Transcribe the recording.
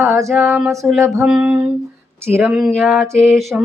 భజామ సులభం చిరం యాచేశం.